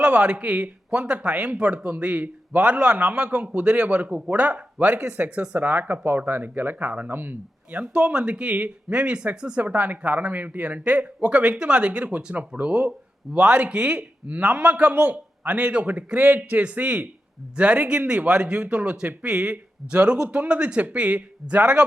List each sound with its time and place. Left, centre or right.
0.0 s a man's voice: right
7.7 s speech: right